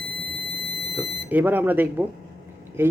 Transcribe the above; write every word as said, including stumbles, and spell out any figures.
তো এবার আমরা দেখব এই।